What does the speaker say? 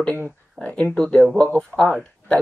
Putting into their work of art.